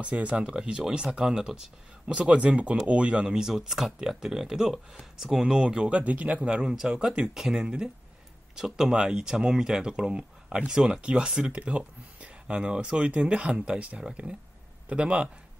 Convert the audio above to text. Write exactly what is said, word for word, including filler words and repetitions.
生産とか非常に盛んな土地。もうそこは全部この大井川の水を使ってやってるんやけど、そこの農業ができなくなるんちゃうかっていう懸念でね、ちょっとまあ、イチャモンみたいなところもありそうな気はするけど、あの、そういう点で反対してあるわけね。ただまあ、